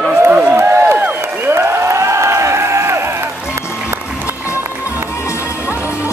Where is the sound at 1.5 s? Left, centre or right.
Right.